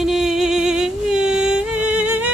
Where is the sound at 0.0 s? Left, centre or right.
Centre.